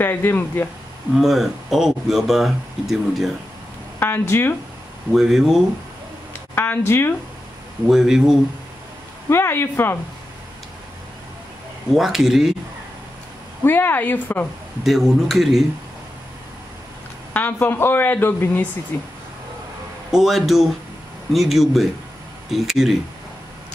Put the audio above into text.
Idemudia. Mẹ ọ Okpia Ọba Idemudia. And you? Wẹ vbe vbo? And you? Wẹ vbe vbo? Where are you from? Wa kere? Where are you from? De ẹvbo ne u kere? I'm from Oredo, Benin City. Oredo ni Igiogbe I kere.